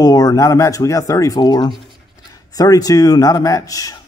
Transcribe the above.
Not a match. We got 34. 32, not a match.